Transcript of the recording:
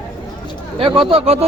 এ কত কত?